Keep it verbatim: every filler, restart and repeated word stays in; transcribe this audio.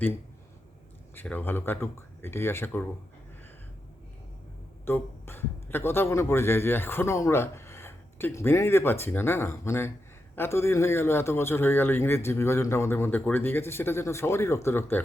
দিন, সেটাও ভালো কাটুক, এটাই আশা করব। তো একটা কথা মনে পড়ে যায় যে এখনও আমরা ঠিক মেনে নিতে পারছি না, না মানে এতদিন হয়ে গেল, এত বছর হয়ে গেল, ইংরেজ যে বিভাজনটা আমাদের মধ্যে করে দিয়ে গেছে সেটা যেন সবারই রক্তে রক্তে।